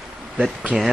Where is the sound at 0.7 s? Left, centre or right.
Centre.